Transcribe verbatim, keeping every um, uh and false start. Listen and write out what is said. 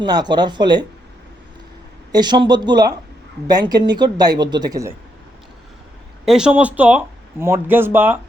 না করার ফলে এই সম্পদগুলা ব্যাংকের নিকট দায়বদ্ধ থেকে যায়। এই সমস্ত মর্টগেজ বা।